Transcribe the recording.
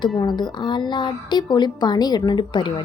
പോണത് നല്ല അടിപൊളി പണി കിട്ടുന്നൊരു പരിപാടി.